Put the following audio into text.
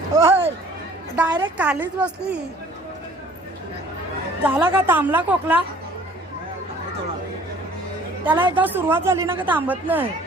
होय, डायरेक्ट खालीच बसली. झाला का? थांबला खोकला? त्याला एकदा सुरुवात झाली ना का थांबत नाही.